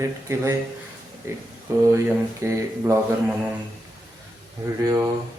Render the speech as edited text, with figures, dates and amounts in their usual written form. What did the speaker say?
Create केलं आहे एक MK blogger म्हणून व्हिडिओ.